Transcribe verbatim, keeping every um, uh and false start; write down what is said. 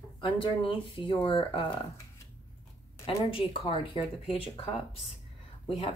Underneath your uh, energy card here, the Page of Cups, we have